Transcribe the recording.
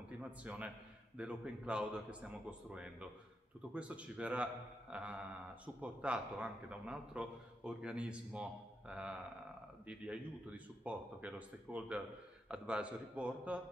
Continuazione dell'Open Cloud che stiamo costruendo. Tutto questo ci verrà supportato anche da un altro organismo di aiuto, di supporto, che è lo Stakeholder Advisory Board.